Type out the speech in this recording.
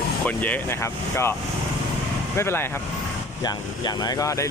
คนเยอะนะครับ ก็ ไม่เป็นไรครับ อย่างน้อยก็ได้